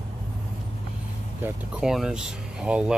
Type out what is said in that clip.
Got the corners all